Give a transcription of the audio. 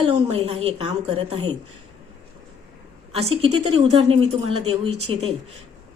लावून महिला हे काम करत आहेत. असे कितीतरी उदाहरणे मी तुम्हाला देऊ इच्छिते.